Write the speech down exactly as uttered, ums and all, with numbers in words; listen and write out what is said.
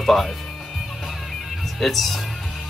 Five. It's.